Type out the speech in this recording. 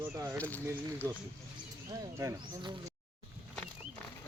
నీళ్ళు వస్తుంది.